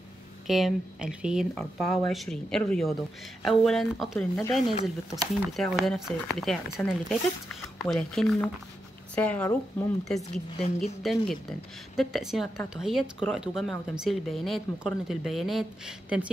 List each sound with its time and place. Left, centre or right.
0.5 s speech: centre
10.6 s speech: centre
11.0 s speech: centre